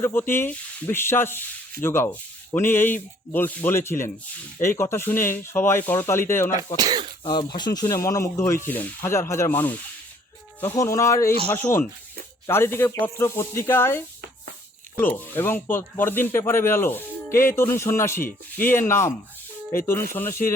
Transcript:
প্রতি বিশ্বাস যোগাও, উনি এই বলেছিলেন। এই কথা শুনে সবাই করতালিতে ওনার কথা ভাষণ শুনে মনোমুগ্ধ হয়েছিলেন, হাজার হাজার মানুষ। তখন ওনার এই ভাষণ চারিদিকে পত্র পত্রিকায় হলো এবং পরের দিন পেপারে বেরালো, কে তরুণ সন্ন্যাসী, কি এর নাম। এই তরুণ সন্ন্যাসীর।